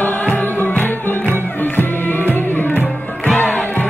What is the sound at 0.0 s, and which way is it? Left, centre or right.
Music, left.